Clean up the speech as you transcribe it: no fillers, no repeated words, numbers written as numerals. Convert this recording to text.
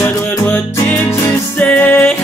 What did you say?